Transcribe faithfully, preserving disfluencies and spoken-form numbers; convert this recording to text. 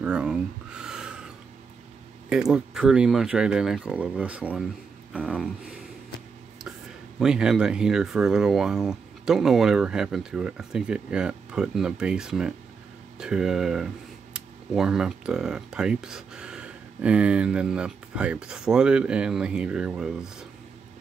Wrong. It looked pretty much identical to this one. Um, we had that heater for a little while. Don't know whatever happened to it. I think it got put in the basement to warm up the pipes, and then the pipes flooded and the heater was